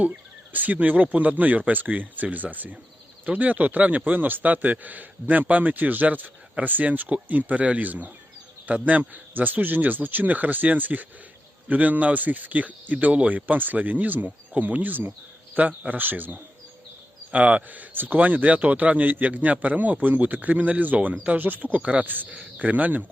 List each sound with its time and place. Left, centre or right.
0.0 s a man's voice: right